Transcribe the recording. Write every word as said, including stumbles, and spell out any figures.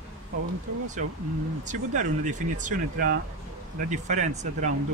Oh, un'altra cosa, mm, si può dare una definizione tra la differenza tra un